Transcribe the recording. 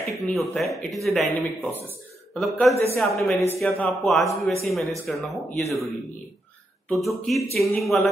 नहीं होता है, it is a dynamic process. मतलब कल जैसे आपने मैनेज किया था आपको आज भी वैसे ही मैनेज करना हो, ये जरूरी नहीं है। तो जो कीप चेंजिंग वाला।